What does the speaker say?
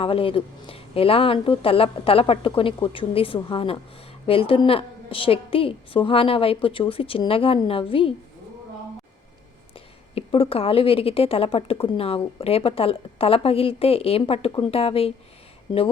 రావలేదు ఎలా అంటూ తల పట్టుకుని కూర్చుంది సుహానా. వెళ్తున్న శక్తి సుహానా వైపు చూసి చిన్నగా నవ్వి. ఇప్పుడు కాలు విరిగితే తల పట్టుకున్నావు. రేపు తల పగిలితే ఏం పట్టుకుంటావే? నువ్వు.